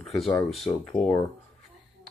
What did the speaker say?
Because I was so poor.